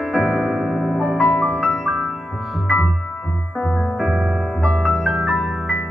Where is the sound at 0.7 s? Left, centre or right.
Centre.